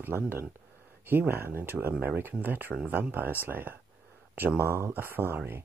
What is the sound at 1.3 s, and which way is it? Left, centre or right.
Speech, right.